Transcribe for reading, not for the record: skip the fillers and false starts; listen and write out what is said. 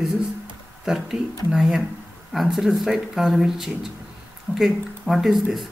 This is 39. Answer is right, color will change. Okay, what is this?